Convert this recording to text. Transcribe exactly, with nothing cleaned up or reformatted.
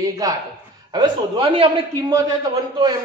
ઘાત. હવે શોધવાની આપણે કિંમત તો વન તો.